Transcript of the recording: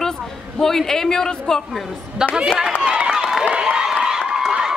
Boyun eğmiyoruz, korkmuyoruz. Daha sert.